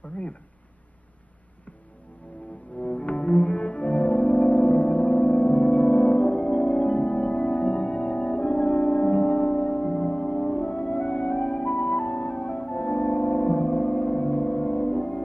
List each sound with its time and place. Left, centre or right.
2.8 s cello: left